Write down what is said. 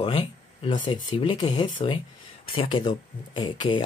¿Eh? Lo sensible que es eso, ¿eh? O sea, que